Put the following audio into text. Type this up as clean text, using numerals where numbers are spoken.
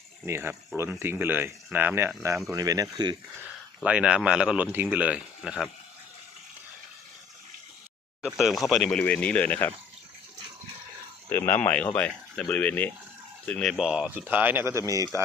นี่ครับล้นทิ้งไปเลย น้ำเนี่ยน้ำตรงบริเวณเนี้ยคือ ไล่น้ำมาแล้วก็ล้นทิ้งไปเลยนะครับ ก็เติมเข้าไปในบริเวณนี้เลยนะครับ เติมน้ำใหม่เข้าไปในบริเวณนี้ ซึ่งในบ่อสุดท้ายเนี่ยก็จะมีการ